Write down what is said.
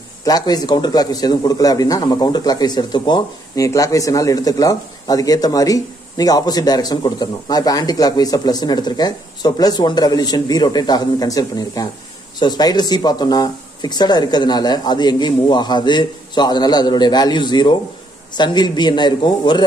Clock wise counter clock wise எதுவும் கொடுக்கல அப்படின்னா நம்ம counter clock wise எடுத்துப்போம். நீங்கள் கிளாக் வைஸ்னாலும் எடுத்துக்கலாம். அதுக்கேற்ற மாதிரி நீங்கள் ஆப்போசிட் டைரக்ஷன் கொடுத்துடணும். நான் இப்போ ஆன்டி கிளாக் வைஸாக ப்ளஸ்ன்னு எடுத்திருக்கேன். So plus one revolution B rotate ஆகுதுன்னு கன்சிடர் பண்ணியிருக்கேன். So spider C பார்த்தோம்னா ஃபிக்ஸடாக இருக்கிறதுனால அது எங்கேயும் மூவ் ஆகாது. ஸோ அதனால அதனுடைய வேல்யூ 0. சன்வீல் பி என்ன இருக்கும்? ஒரு